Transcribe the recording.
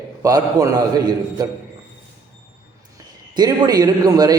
பார்ப்போனாக இருத்தல். திரிபுடி இருக்கும் வரை.